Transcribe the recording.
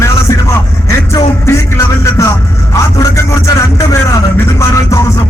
മലയാള cinema ഏറ്റവും peak ലെവലിലെത്തുക. ആ തുടക്കം കുറിച്ച രണ്ടു പേരാണ് മിഥുൻ മാനുവൽ തോമസും.